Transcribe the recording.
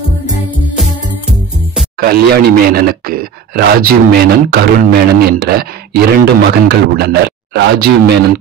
கல்யாணி மேனனுக்கு ராஜீவ் மேனன், கருண் மேனன் என்ற இரண்டு மகன்கள் உள்ளனர். ராஜீவ் மேனன்.